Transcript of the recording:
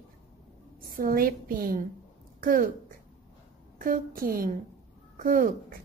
Sleeping, cook, cooking, cook.